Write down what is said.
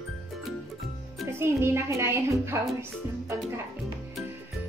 Kasi hindi na kinaya ng powers ng pagkain.